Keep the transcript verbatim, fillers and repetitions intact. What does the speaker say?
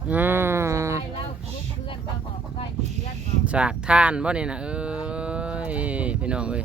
อืม สากท่านบ่นี่นะเอ้ยพี่น้องเอ้ย.